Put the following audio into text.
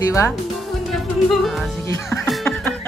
Di ba? Ah, sige.